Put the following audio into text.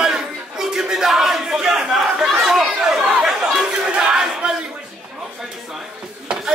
Look him in the eyes. Look him in the eyes, Belly.